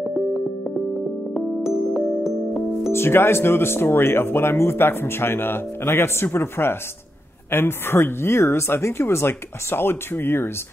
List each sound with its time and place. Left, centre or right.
0.1 s music: centre
2.9 s speech: left